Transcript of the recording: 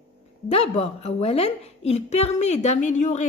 D'abord, أولا, il permet d'améliorer.